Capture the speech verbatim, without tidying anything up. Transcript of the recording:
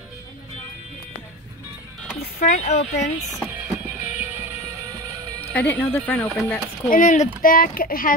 The front opens, I didn't know the front opened. That's cool. and then the back has.